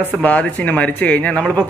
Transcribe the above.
ബാധിച്ച് ഇനി മരിച്ചു കഴിഞ്ഞാൽ നമ്മളിപ്പോൾ